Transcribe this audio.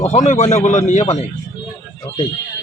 তখন ওই গয়নাগুলো নিয়ে পালিয়ে গেছে। ওটাই।